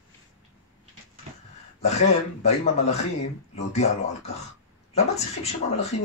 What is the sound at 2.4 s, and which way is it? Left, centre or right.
Speech, centre.